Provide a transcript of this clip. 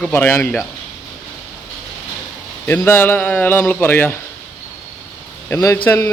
പറയാനില്ല. എന്താ അയാളെ നമ്മൾ പറയുക എന്ന് വെച്ചാൽ.